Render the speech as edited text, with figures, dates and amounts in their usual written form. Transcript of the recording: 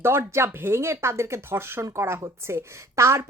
দরজা ভেঙে তাদেরকে ধর্ষণ করা হচ্ছে। তার।